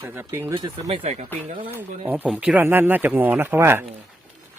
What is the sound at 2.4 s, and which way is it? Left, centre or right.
Speech, centre.